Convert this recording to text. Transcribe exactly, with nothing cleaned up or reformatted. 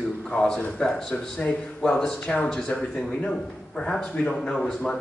Cause and effect. So to say, well, this challenges everything we know, perhaps we don't know as much.